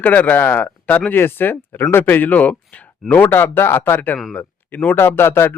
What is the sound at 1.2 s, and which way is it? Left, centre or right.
A man's voice, left.